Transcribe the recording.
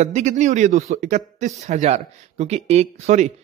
वृद्धि कितनी हो रही है दोस्तों? 31,000, क्योंकि